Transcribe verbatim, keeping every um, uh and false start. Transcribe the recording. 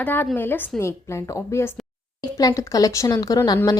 ಅದಾದಮೇಲೆ snake plant. Obvious, snake plant collection ಅನ್ಕರು ನನ್ನ ಮನೆ.